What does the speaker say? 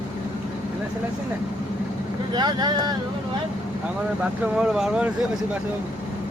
એટલે છે ને અમારે બાથરૂમ વાળું વાળવાનું છે, પછી પાછું.